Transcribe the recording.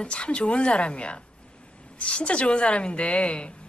참 좋은 사람이야. 진짜 좋은 사람인데.